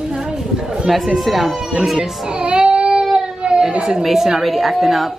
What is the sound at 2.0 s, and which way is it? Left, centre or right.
Child singing, centre.